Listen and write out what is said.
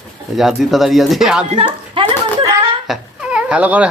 এই যে আদ্রিতা দাঁড়িয়ে আছে। আদ্রিতা হ্যালো বন্ধুরা, হ্যালো করো।